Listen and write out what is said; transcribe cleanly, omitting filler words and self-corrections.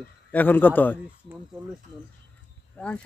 এখন কত হয়? 38 মন, 40 মন। এখন।